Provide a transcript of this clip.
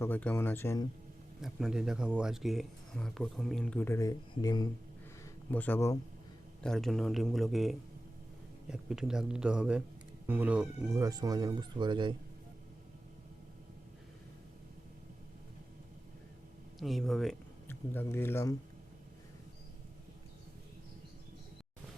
সবাই কেমন আছেন? আপনাদের দেখাবো আজকে আমার প্রথম ইনকিউবেটরে ডিম বসাবো। তার জন্য ডিমগুলোকে এক পিঠে দাগ দিতে হবে। ডিমগুলো ঘোরার সময় যেন বুঝতে পারা যায়। এইভাবে দাগ দিয়ে দিলাম।